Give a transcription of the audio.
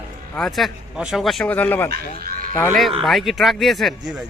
আচ্ছা, অসংখ্য অসংখ্য ধন্যবাদ। তাহলে ভাই কি ট্রাক দিয়েছেন? জি ভাই।